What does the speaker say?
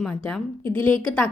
മാറ്റാം. ഇതിലേക്ക്.